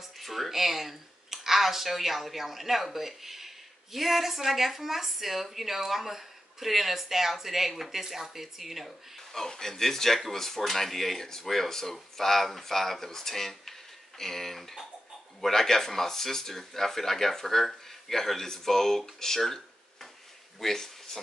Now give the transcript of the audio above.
For real? And I'll show y'all if y'all want to know. But yeah, that's what I got for myself. You know, I'm gonna put it in a style today with this outfit, so you know. Oh, and this jacket was $4.98 as well. So 5 and 5, that was 10. And what I got for my sister, the outfit I got for her, I got her this Vogue shirt with some